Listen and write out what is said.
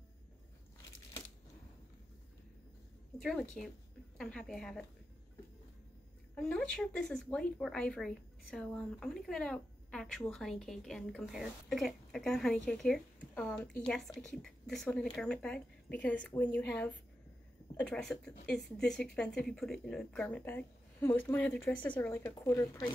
It's really cute. I'm happy I have it. I'm not sure if this is white or ivory, so I'm gonna get out actual honey cake and compare. Okay, I've got honey cake here. Yes, I keep this one in a garment bag because when you have a dress that is this expensive, you put it in a garment bag. Most of my other dresses are like a quarter price.